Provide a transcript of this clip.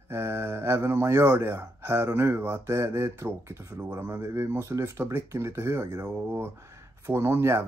Även om man gör det här och nu, att det är tråkigt att förlora. Men vi måste lyfta blicken lite högre och få någon jävla